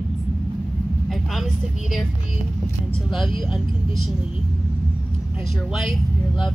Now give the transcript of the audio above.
I promise to be there for you and to love you unconditionally as your wife, your lover.